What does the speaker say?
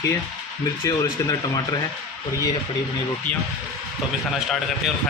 ये मिर्ची और इसके अंदर टमाटर है और ये है पड़ी बनी रोटियाँ। तो अभी खाना स्टार्ट करते हैं और।